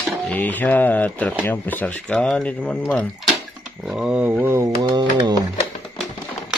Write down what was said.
Lihat, truknya besar sekali teman-teman. Wow, wow, wow.